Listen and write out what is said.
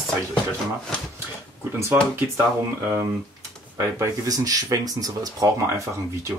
Zeige ich euch gleich nochmal. Gut, und zwar geht es darum, bei gewissen Schwenks und sowas braucht man einfach ein Video.